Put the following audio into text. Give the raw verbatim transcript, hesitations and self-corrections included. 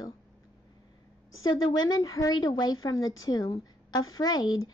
So the women hurried away from the tomb, afraid.